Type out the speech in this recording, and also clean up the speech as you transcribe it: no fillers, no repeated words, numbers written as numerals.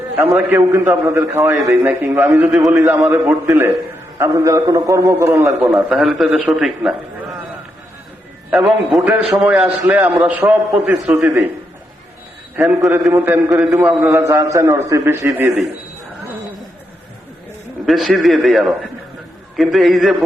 আমরা কেউ কিন্তু আপনাদের খাওয়াই দেই না, কিংবা আমি যদি বলি যে আমারে ভোট দিলে আপনাদের আর কোনো কর্মকরণ লাগবো না, তাহলে তো এটা সঠিক না। এবং ভোটের সময় আসলে আমরা সব প্রতিশ্রুতি দিই, হ্যান করে দিব, ত্যান করে দিব, আপনারা যা চান ওর চেয়ে বেশি দিয়ে দিই, বেশি দিয়ে দিই আরো। কিন্তু এই যে।